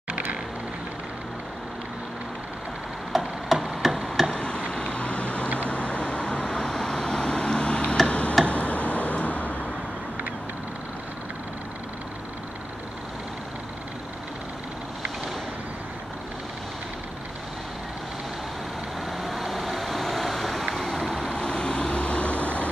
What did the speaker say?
(no speech)